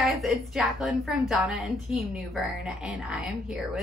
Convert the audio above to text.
Guys, it's Jacqueline from Donna and Team Newbern, and I am here with